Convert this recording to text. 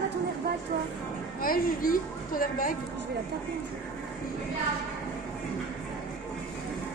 Ton airbag, toi. Ouais, Julie, ton airbag. Je vais la taper.